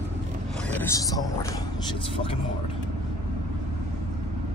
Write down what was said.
Yeah, this is hard. Shit's fucking hard.